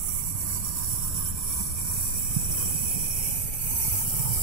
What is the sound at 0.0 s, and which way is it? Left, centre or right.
Vehicle, right.